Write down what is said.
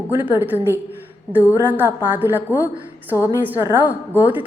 ముగ్గులు పెడుతుంది. దూరంగా పాదులకు సోమేశ్వరరావు గోతి.